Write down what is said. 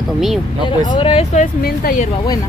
Tomillo. No, pues. Ahora esto es menta hierbabuena.